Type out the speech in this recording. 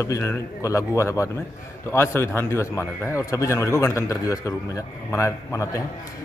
26 जनवरी को लागू हुआ था बाद में, तो आज संविधान दिवस माना जाता है और 26 जनवरी को गणतंत्र दिवस के रूप में मनाते हैं।